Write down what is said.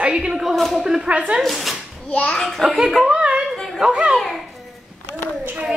Are you going to go help open the presents? Yeah. Okay, go on. Go help.